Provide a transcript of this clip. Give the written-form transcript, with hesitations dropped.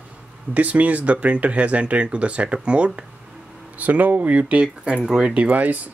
This means the printer has entered into the setup mode. So now you take Android device.